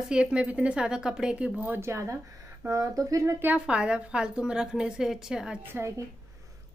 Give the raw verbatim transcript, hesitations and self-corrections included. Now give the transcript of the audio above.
Safe में भी इतने ज़्यादा कपड़े की बहुत ज़्यादा, तो फिर ना क्या फ़ायदा फालतू में रखने से, अच्छा अच्छा है कि।